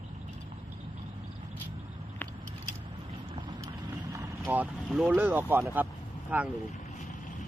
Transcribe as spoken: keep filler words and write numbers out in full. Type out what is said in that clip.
ถอด roller ออกก่อนนะครับ ข้างหนึ่ง